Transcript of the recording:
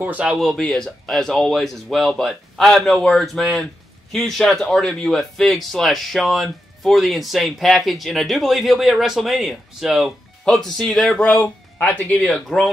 Course, I will be as always as well, but I have no words, man. Huge shout out to RWF Fig slash Sean for the insane package, and I do believe he'll be at WrestleMania, so hope to see you there, bro. I have to give you a grown